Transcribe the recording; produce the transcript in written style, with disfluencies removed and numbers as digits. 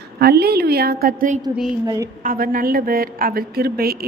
அல்லேலூயா. கர்த்தரை துதியுங்கள், அவர் நல்லவர், அவர் கிருபை.